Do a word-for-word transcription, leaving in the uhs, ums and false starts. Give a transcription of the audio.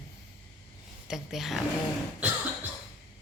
ตั้งแต่ห้าโมง.